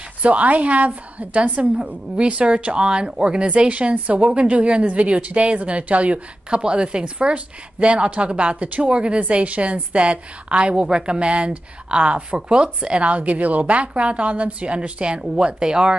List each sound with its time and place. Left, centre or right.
0.2 s a woman's voice: right
3.4 s a woman's voice: right